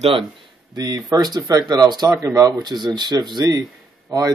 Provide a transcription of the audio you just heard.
Done. The first effect that I was talking about, which is in Shift Z, all I